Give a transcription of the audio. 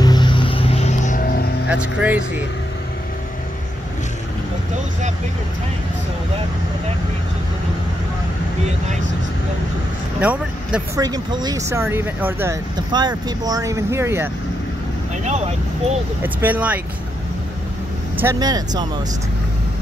That's crazy. But those have bigger tanks, so that when that reaches, it'll be a nice explosion of smoke. Nobody, the freaking police aren't even, or the fire people aren't even here yet. I know, I called them. It's been like 10 minutes almost.